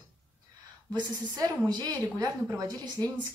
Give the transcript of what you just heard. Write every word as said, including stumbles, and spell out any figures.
В СССР в музее регулярно проводились ленинские.